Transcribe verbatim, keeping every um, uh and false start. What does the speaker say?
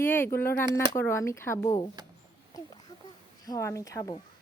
এগুলো রান্না করো, আমি খাবো। হ, আমি খাবো।